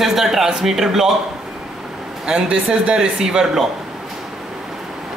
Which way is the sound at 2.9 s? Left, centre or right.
Centre.